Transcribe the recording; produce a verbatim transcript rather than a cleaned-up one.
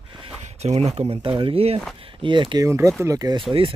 Según nos comentaba el guía. Y es que hay un rótulo que eso dice.